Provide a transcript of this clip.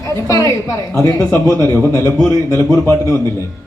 പറയൂ പറയൂ. അതെന്താ സംഭവം എന്നറിയോ? അപ്പൊ നിലമ്പൂർ പാട്ടിന് വന്നില്ലേ?